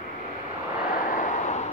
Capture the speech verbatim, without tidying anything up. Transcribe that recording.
(no speech)